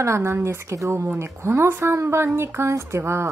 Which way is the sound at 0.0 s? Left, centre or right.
Right.